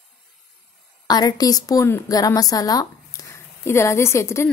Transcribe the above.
அரை டீஸ்பூன் கரம் மசாலா, இது எல்லாத்தையும் சேர்த்துட்டு.